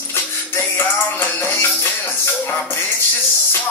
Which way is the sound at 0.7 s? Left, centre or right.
Left.